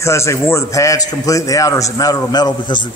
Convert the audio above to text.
Because they wore the pads completely out, or is it metal to metal because